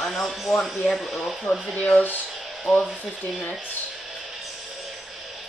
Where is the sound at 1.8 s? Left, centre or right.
Left.